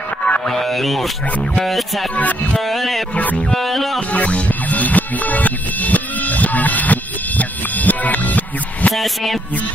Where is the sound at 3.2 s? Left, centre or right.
Left.